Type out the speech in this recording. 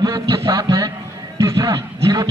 के साथ है तीसरा 0।